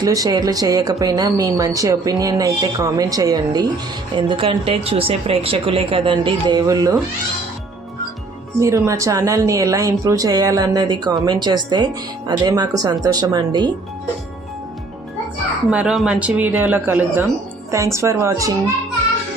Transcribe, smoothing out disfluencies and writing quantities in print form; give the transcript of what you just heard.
షేర్లు చేయకపోయినా మీ మంచి ఒపీనియన్ అయితే కామెంట్ చేయండి. ఎందుకంటే చూసే ప్రేక్షకులే కదండి దేవుళ్ళు. మీరు మా ఛానల్ని ఎలా ఇంప్రూవ్ చేయాలన్నది కామెంట్ చేస్తే అదే మాకు సంతోషం అండి. మరో మంచి వీడియోలో కలుద్దాం. Thanks for watching.